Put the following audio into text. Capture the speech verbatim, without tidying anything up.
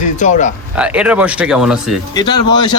চওড়া। আহ, এটার বয়সটা কেমন আছে? এটার বয়স।